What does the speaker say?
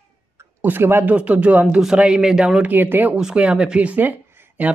उसके बाद दोस्तों जो हम दूसरा इमेज डाउनलोड किए थे उसको यहाँ पे फिर से यहाँ।